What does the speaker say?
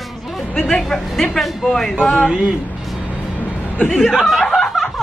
With like different boys. Oh, me. Did you?